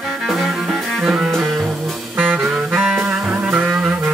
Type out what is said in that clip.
(no speech)